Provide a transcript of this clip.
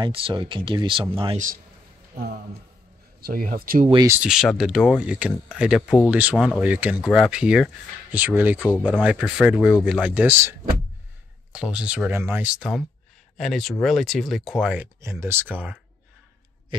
So it can give you some nice, so you have two ways to shut the door. You can either pull this one or you can grab here. It's really cool, but my preferred way will be like this. Closes with a nice thumb, and it's relatively quiet in this car.